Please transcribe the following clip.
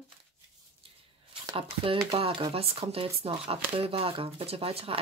April Waage. Was kommt da jetzt noch? April Waage. Bitte weitere